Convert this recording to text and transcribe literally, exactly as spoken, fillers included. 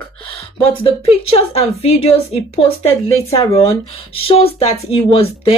But the pictures and videos he posted later on shows that he was there.